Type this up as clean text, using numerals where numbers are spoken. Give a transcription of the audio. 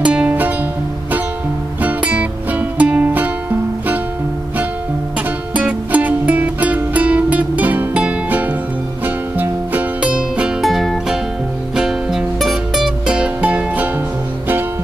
(no speech)